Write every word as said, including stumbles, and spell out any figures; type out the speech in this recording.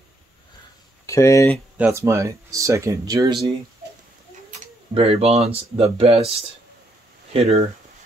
Okay, that's my second jersey. Barry Bonds, the best hitter.